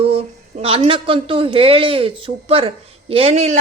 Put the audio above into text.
ಅನ್ನಕ್ಕಂತೂ ಹೇಳಿ ಸೂಪರ್, ಏನಿಲ್ಲ.